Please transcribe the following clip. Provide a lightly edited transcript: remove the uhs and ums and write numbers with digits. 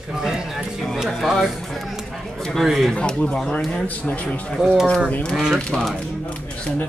5, 3, Call Blue Bomber enhance. Next range attack 4, and 5. Send it.